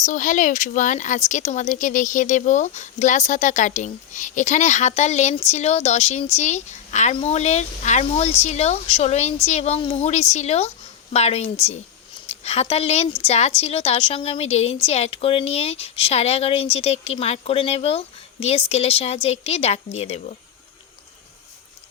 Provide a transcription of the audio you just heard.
So hello everyone, আজকে তোমাদেরকে দেখিয়ে দেব গ্লাস হাতা কাটিং। এখানে হাতার লেন্থ ছিল 10 ইঞ্চি, আরমহল ছিল 16 ইঞ্চি এবং মুহুরি ছিল 12 ইঞ্চি। হাতার লেন্থ যা ছিল তার সঙ্গে আমি 1.5 ইঞ্চি অ্যাড করে নিয়ে 11.5 ইঞ্চিতে একটি মার্ক করে নেব, দিয়ে স্কেলের সাহায্যে একটি দাগ দিয়ে দেব।